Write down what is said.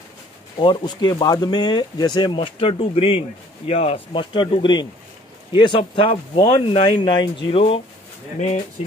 और उसके बाद में जैसे mustard to green या mustard to green, ये सब था 1990 में।